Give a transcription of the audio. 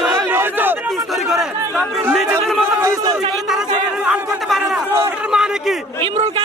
Pitch তৈরি করে, নিজেদের মতো পিচ তৈরি করে তারা সেখানে রান করতে পারে না, এটার মানে কি? ইমরুল।